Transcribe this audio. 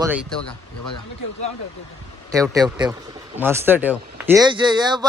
बघा इथं बघा, हे बघा. ठेव ठेव ठेव, मस्त ठेव. ये जे ये.